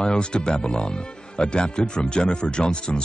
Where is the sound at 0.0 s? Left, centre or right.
Left.